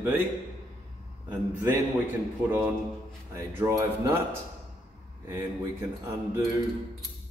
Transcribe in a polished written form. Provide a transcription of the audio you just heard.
And then we can put on a drive nut and we can undo.